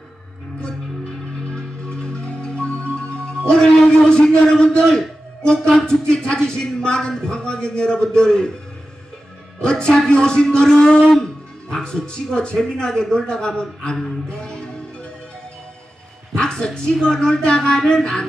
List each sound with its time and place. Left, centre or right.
1.5 s marimba: centre
3.9 s speech: centre
9.6 s speech: centre
16.3 s speech: centre